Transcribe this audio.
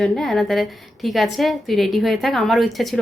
জন্যে। না তাহলে ঠিক আছে, তুই রেডি হয়ে থাক। আমারও ইচ্ছা ছিল।